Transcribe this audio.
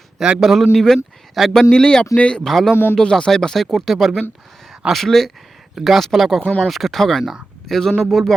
একবার হলেও নেবেন, একবার নিলেই আপনি ভালো মন্দ যাচাই বাছাই করতে পারবেন। আসলে গাছপালা কখনো মানুষকে ঠগায় না। এজন্য বলবো।